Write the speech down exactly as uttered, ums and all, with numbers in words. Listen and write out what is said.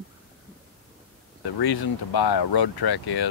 The reason to buy a Roadtrek is